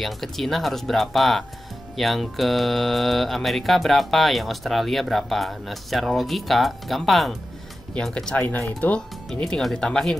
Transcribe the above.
Yang ke Cina harus berapa, yang ke Amerika berapa, yang Australia berapa. Nah, secara logika gampang. Yang ke China itu ini tinggal ditambahin.